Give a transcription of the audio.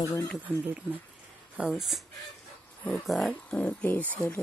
I want to complete my house. Oh God, please.